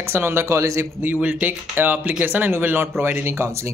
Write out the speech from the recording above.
Action on the college if you will take application and you will not provide any counseling.